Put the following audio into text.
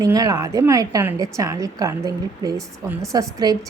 നിങ്ങൾ ആദ്യമായിട്ടാണ് എന്റെ ചാനൽ കാണുന്നതെങ്കിൽ പ്ലീസ് ഒന്ന് സബ്സ്ക്രൈബ്.